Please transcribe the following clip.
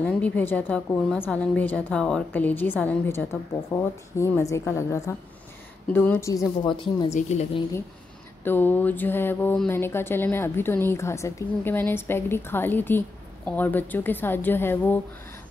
भी भेजा था, कोरमा सालन भेजा था और कलेजी सालन भेजा था। बहुत ही मज़े का लग रहा था, दोनों चीज़ें बहुत ही मज़े की लग रही थी। तो जो है वो मैंने कहा चले मैं अभी तो नहीं खा सकती क्योंकि मैंने स्पैगेटी खा ली थी और बच्चों के साथ जो है वो।